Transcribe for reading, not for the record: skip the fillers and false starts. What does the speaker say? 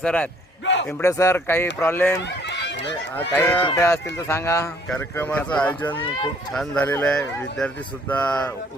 Sir आहेत. Pimple sir, काही problem, काही त्रुट्या असतील तर सांगा. कार्यक्रमाचं आयोजन खूप छान झालेलं आहे. विद्यार्थी सुद्धा.